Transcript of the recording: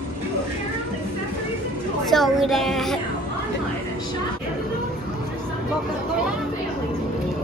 Soda.